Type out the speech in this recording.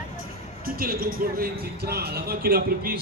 Tutte le concorrenti tra la macchina apripista.